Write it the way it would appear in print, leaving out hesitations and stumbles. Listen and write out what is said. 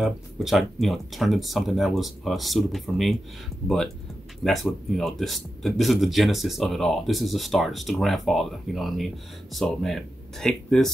Which I, you know, turned into something that was suitable for me. But that's what, you know, this is the genesis of it all. This is the start. It's the grandfather, you know what I mean? So, man, take this.